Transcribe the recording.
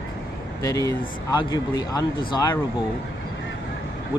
that is arguably undesirable would